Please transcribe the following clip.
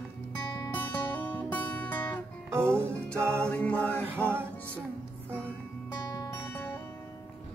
Oh, darling, my heart's on fire.